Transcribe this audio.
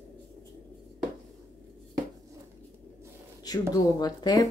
Чудово, тепло.